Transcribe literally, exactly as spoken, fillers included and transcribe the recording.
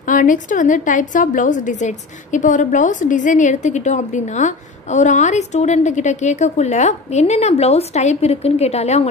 Next வந்து types of blouse designs. இப்போ ஒரு ப்ளவுஸ் டிசைன் எடுத்துக்கிட்டோம் அப்படின்னா ஒரு ஆரி ஸ்டூடெண்ட்டு கிட்ட கேட்கக்குள்ள என்னென்ன ப்ளவுஸ் டைப் இருக்குன்னு கேட்டாலே அவங்க.